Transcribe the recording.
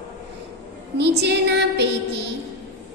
નીચેના પૈકી.